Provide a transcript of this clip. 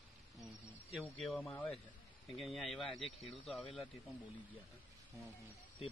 એવું કહેવામાં આવે છે, કેમ કે અહીંયા એવા આજે ખેડૂતો આવેલા તે પણ બોલી ગયા હતા. તે.